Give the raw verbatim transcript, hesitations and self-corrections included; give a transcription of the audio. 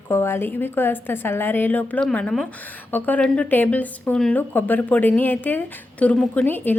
కోవాలి. ఇవి కాస్త చల్లారే లోపల మనము ఒక రెండు టేబుల్ స్పూన్లు కొబ్బరి పొడిని అయితే తురుముకుని.